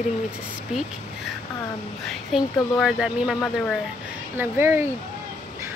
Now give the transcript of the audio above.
Me to speak. I thank the Lord that me and my mother were in a very